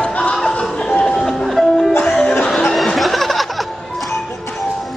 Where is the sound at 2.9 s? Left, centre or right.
Centre.